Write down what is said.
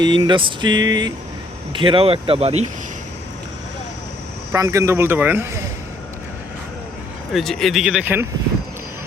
Industry ঘেরাও একটা বাড়ি, প্রাণকেন্দ্র বলতে পারেন। এই যে এদিকে দেখেন।